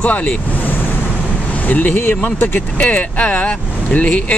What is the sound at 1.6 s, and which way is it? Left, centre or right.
Speech, left.